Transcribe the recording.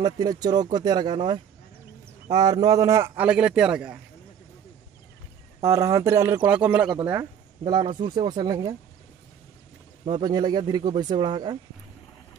ᱛᱤᱱᱟᱹᱜ ᱪᱚᱨᱚᱠ ᱠᱚ ᱛᱮᱭᱟᱨ ᱟᱠᱟᱫᱼᱟ ᱱᱚᱜᱼᱚᱭ᱾ ᱟᱨ ᱱᱚᱣᱟ ᱫᱚ ᱱᱟᱦᱟᱜ ᱟᱞᱮ ᱜᱮᱞᱮ ᱛᱮᱭᱟᱨ ᱟᱠᱟᱫᱼᱟ᱾ ᱟᱨ ᱦᱟᱱᱛᱮ ᱨᱮ ᱟᱞᱮ ᱨᱮᱱ ᱠᱚᱲᱟ ᱠᱚ ᱢᱮᱱᱟᱜ ᱠᱚ ᱛᱟᱞᱮᱭᱟ᱾ ᱫᱮᱞᱟ ᱚᱱᱟ ᱥᱩᱨ ᱥᱮᱫ ᱵᱚᱱ ᱥᱮᱱ ᱞᱮᱱ ᱜᱮ᱾ ᱱᱚᱣᱟ ᱯᱮ ᱧᱮᱞᱮᱫ ᱜᱮᱭᱟ, ᱫᱷᱤᱨᱤ ᱠᱚ ᱵᱟᱹᱭᱥᱟᱹᱣ ᱵᱟᱲᱟ ᱟᱠᱟᱫᱼᱟ᱾